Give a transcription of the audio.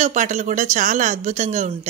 పాటలు కూడా చాలా అద్భుతంగా ఉంటాయి.